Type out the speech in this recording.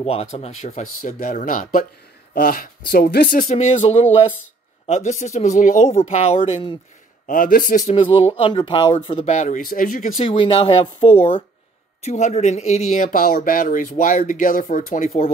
Watts. I'm not sure if I said that or not. But so this system is a little less, this system is a little overpowered, and this system is a little underpowered for the batteries. As you can see, we now have four 280 amp hour batteries wired together for a 24